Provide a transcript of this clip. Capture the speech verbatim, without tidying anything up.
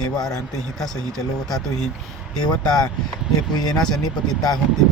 วะอรหันติหิทัสสหิจโลกธาตุหิเทวตาเยภุเยนะสนิปติตาหุติ.